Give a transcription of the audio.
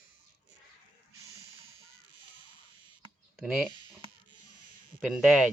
ตัวนี้ เป็นแด้